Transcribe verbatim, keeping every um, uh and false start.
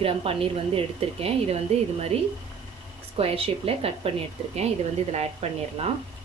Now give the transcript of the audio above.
Gram பன்னீர் வந்து எடுத்திருக்கேன். இதை வந்து இது மாதிரி ஸ்கொயர் ஷேப்பில் கட் பண்ணி எடுத்திருக்கேன். இதை வந்து இதில் ஆட் பண்ணிடலாம்.